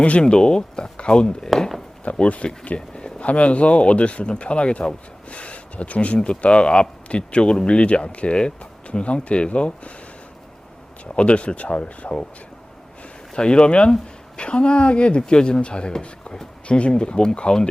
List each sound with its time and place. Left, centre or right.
0.2 s speech: left
2.6 s a sound: left
3.2 s speech: left
11.0 s speech: left
13.3 s speech: left